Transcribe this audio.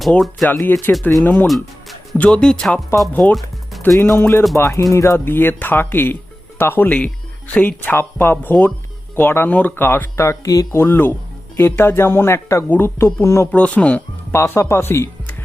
Vote চালিয়েছে তৃণমূল? যদি ছাপ্পা ভোট তৃণমূলের বাহিনীরা দিয়ে থাকে, তাহলে সেই ছাপ্পা ভোট করানোর কাজটা কে করলো? এটা যেমন একটা গুরুত্বপূর্ণ প্রশ্ন, পাশাপাশি